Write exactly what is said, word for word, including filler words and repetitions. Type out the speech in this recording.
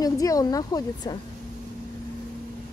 Где он находится.